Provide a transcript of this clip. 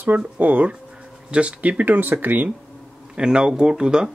Or just keep it on screen and now go to the